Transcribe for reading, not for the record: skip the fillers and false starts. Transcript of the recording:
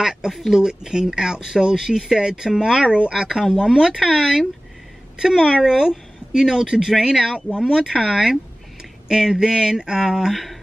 Of fluid came out. So she said tomorrow I come one more time tomorrow, you know, to drain out one more time, and then